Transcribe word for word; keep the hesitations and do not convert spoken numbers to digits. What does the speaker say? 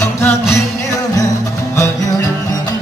Thang thiên yêu đời và yêu.